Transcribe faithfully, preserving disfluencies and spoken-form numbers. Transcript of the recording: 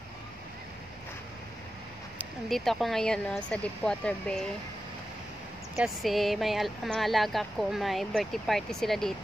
Andito ako ngayon, no, sa Deepwater Bay. Kasi may al- mga alaga ko, may birthday party sila dito.